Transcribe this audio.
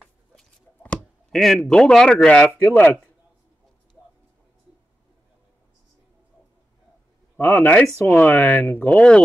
And gold autograph. Good luck. Oh, nice one. Gold.